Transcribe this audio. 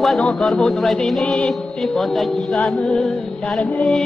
Encore vos traits aimés, c'est pas ça qui va me calmer.